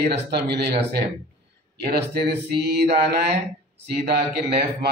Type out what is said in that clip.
ये रास्ता मिलेगा सेम, ये रास्ते से सीधा आना है, सीधा आके लेफ्ट।